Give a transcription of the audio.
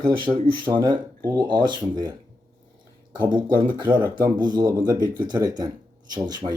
Arkadaşlar 3 tane Bolu ağaç fındığı kabuklarını kıraraktan buzdolabında bekleterekten çalışmayı.